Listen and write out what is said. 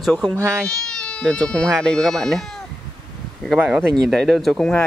Số 02, đơn số 02 đây với các bạn nhé. Các bạn có thể nhìn thấy đơn số 02.